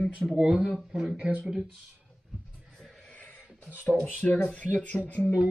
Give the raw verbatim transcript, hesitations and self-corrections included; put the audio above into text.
Til rådighed på den kassekredit. Der står cirka fire tusind nu.